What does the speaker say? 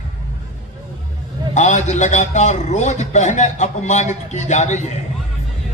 आज लगातार रोज बहनें अपमानित की जा रही है।